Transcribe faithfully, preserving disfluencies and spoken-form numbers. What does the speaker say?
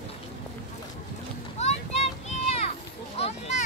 깜짝이야. 엄마.